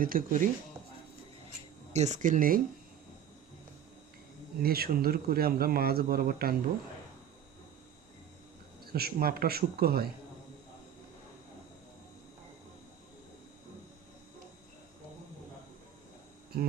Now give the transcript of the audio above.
করি স্কেল নেই, নিয়ে সুন্দর করে আমরা মাঝ বরাবর টানবো, যেন মাপটা সূক্ষ্ম হয়।